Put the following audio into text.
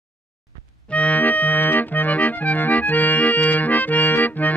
(no speech)